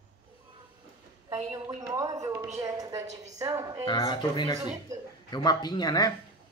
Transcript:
Aí o imóvel objeto da divisão é esse que eu Ah, tô vendo fiz o aqui. retângulo. É o mapinha, né?